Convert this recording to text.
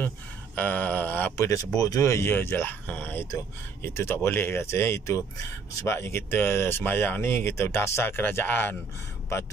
Apa dia sebut tu, ya je lah. Itu tak boleh biasanya. Itu sebabnya kita semayang ni, kita dasar kerajaan. Lepas.